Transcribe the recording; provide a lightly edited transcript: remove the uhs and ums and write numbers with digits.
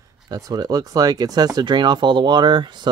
That's what it looks like. It says to drain off all the water, so